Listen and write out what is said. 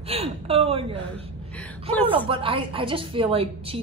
Oh my gosh. I don't know, but I just feel like